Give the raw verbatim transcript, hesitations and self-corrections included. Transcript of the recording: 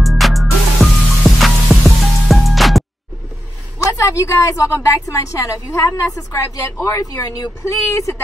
What's up, you guys? Welcome back to my channel. If you have not subscribed yet, or if you're new, please hit that